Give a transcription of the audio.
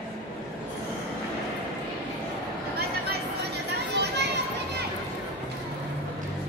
Давай, давай, Соня, давай.